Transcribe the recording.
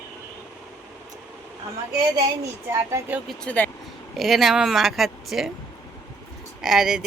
আমাকে দেয়নি চাটা, কেউ কিছু দেয়। এখানে আমার মা খাচ্ছে। আর।